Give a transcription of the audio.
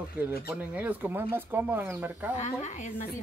Que le ponen ellos, como es más cómodo en el mercado, pues. Ajá, es más.